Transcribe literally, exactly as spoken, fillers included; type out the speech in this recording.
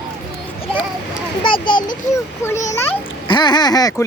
হ্যাঁ হ্যাঁ হ্যাঁ। খুলে।